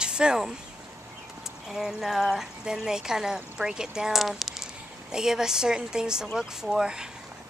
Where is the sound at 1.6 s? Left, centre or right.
Centre.